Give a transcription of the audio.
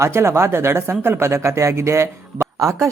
ಅಚಲವಾದ ದೃಢ ಸಂಕಲ್ಪದ ಕಥೆಯಾಗಿದೆ. ಆಕಾಶ್.